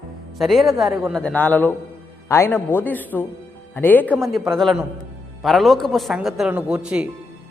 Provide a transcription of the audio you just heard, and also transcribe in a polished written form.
శరీరధారిగా ఉన్న దినాలలో ఆయన బోధిస్తూ అనేక మంది ప్రజలను పరలోకపు సంగతులను గూర్చి.